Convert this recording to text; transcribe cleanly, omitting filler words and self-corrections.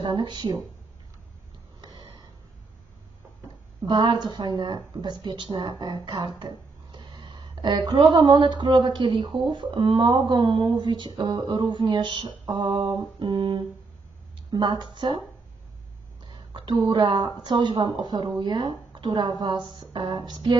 Sił. Bardzo fajne, bezpieczne karty. Królowa monet, królowa kielichów mogą mówić również o matce, która coś Wam oferuje, która Was wspiera.